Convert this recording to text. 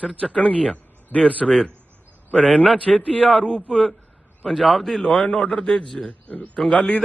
سر چکن گیاں دیر سویر، پر اینا چھیتی آ روپ پنجاب دی law and order دے کنگالی۔